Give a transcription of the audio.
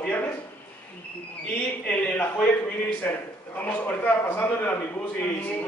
Viernes. Y en La Joya Community Center. Estamos ahorita pasando en el Omnibus y si.